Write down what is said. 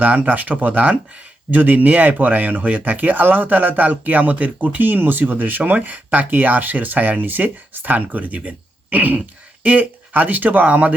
রাষ্ট্রপ্রধান যদি ন্যায়পরায়ণ হয়ে থাকে, আল্লাহ তাআলা তার কিয়ামতের কঠিন মুসিবতের সময় তাকে আরশের ছায়ার নিচে স্থান করে দিবেন। এ হাদিসটা আমাদের।